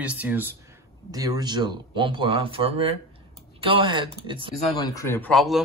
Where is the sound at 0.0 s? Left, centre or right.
Centre.